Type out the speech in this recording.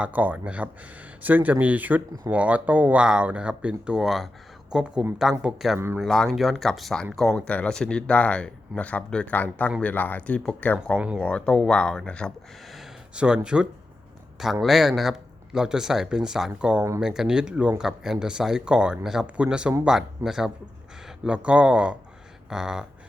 ก่อนนะครับ ซึ่งจะมีชุดหัวออโต้วาลนะครับ เป็นตัวควบคุมตั้งโปรแกรมล้างย้อนกลับสารกรองแต่ละชนิดได้นะครับ โดยการตั้งเวลาที่โปรแกรมของหัวออโต้วาลนะครับ ส่วนชุด ถังแรกนะครับ เราจะใส่เป็นสารกรองแมงกานีสรวมกับแอนทราไซต์ก่อนนะครับ คุณสมบัตินะครับ แล้วก็